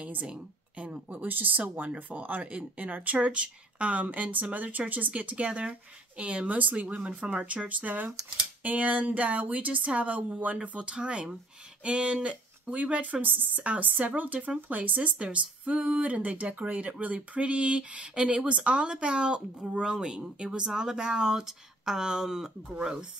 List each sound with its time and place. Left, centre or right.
0.0 s speech: right
1.2 s speech: right
1.6 s speech: right
2.0 s speech: right
12.7 s speech: right
15.1 s speech: right
15.6 s speech: right; by 22.5 s centre